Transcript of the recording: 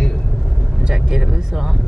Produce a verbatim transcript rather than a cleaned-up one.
Ntsam kev lawm xwb.